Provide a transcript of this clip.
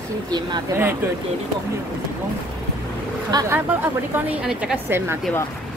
心情嘛，对无？哎，对对，你讲彼个就是讲。啊，无你讲你按呢食较鲜嘛，对无？